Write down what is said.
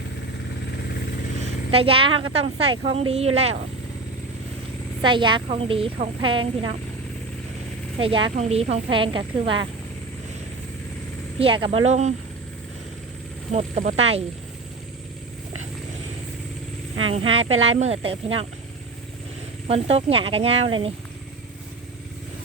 แต่ยาเขาก็ต้องใส่ของดีอยู่แล้ว ใส่ยาของดีของแพงพี่น้อง ใส่ยาของดีของแพงก็คือว่า เพียกับบ่ลง หมดกับบ่ไต ห่างหายไปหลายมือเติบพี่น้อง ฝนตกหยากันยาวเลยนี่